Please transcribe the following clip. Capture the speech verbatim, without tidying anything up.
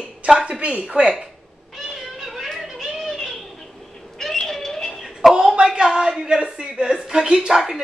Talk to B, quick. Oh my God, you gotta see this. Keep talking to